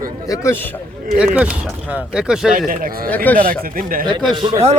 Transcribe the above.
2100, 2100, 2100, 2100, 2100।